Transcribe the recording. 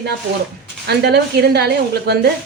போதும். அந்த அளவுக்கு இருந்தாலே உங்களுக்கு வந்து.